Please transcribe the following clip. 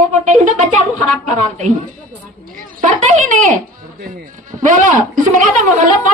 तो बच्चा को खराब कराते हैं, करते ही नहीं। बोलो, इसमें कहते गलत।